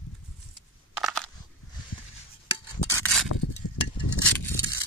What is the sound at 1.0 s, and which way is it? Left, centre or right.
Crushing, centre.